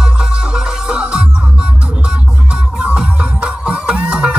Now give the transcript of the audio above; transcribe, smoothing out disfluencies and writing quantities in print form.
(no speech)